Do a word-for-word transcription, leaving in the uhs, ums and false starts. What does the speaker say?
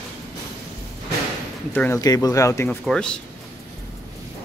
Internal cable routing, of course.